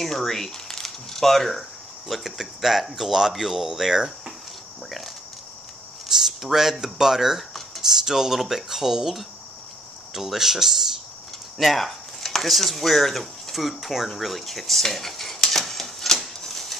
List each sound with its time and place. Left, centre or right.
0.0 s speech: centre
6.0 s speech: centre
16.4 s dishes: centre